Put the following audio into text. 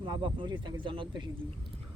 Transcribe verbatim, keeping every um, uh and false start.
মা বাপ মরে তাকে জান্নাত বেশি দিই।